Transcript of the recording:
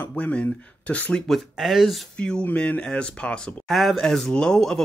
Women to sleep with as few men as possible. Have as low of a